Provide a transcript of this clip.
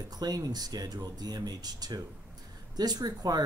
The claiming schedule, DMH2. This requires